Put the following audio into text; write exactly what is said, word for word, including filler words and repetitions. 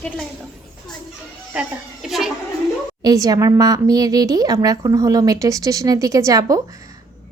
Gate লাগে তো। Tata. এই যে আমার মা মেয়ে রেডি, আমরা এখন হলো মেট্রো স্টেশনের দিকে যাব।